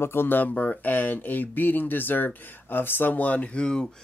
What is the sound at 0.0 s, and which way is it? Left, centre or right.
Speech, left.